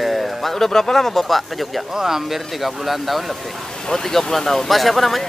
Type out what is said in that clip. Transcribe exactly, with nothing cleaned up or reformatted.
Pak, udah berapa lama Bapak ke Jogja? Oh, hampir tiga puluhan tahun lebih. Oh, tiga puluhan tahun. Pak Iya. siapa namanya?